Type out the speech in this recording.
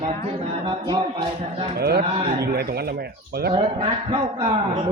บอลขึ้นมาครับล็อกไปทางด้าน เปิด ซ้าย ยิงเลยตรงนั้นนะแม่เปิด เปิดตัดเข้ากลาง